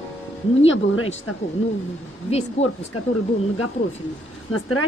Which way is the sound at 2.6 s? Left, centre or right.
Left.